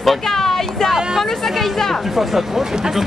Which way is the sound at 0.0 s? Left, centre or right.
Centre.